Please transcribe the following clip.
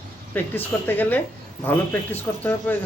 Practice করতে গেলে ভালো প্র্যাকটিস করতে হবে।